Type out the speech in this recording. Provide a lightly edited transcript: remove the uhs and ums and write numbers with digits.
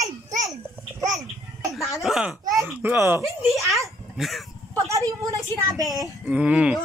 12, 12, 12. Na ano? Ah. Oh. Hindi ah! Pag ano yung unang sinabi,